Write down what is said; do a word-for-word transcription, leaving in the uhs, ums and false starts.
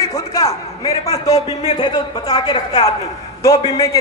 खुद का, मेरे पास दो बीमे थे तो बचा के रखता है आदमी, दो बीमे के।